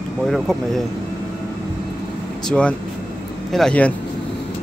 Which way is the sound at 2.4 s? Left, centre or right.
Centre.